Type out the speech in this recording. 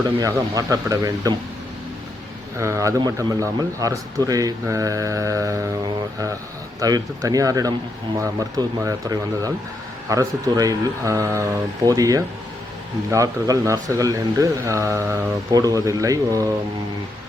உடைமையாக மாற்றப்பட வேண்டும். அது மட்டுமில்லாமல் அரசு துறை தவிர்த்து தனியாரிடம் மருத்துவ துறை வந்ததால் அரசு துறையில் போதிய டாக்டர்கள், நர்ஸுகள் என்று போடுவதில்லை.